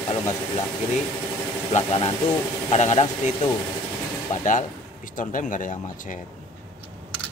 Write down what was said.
Kalau nggak sebelah kiri, sebelah kanan tuh kadang-kadang seperti itu. Padahal piston rem nggak ada yang macet.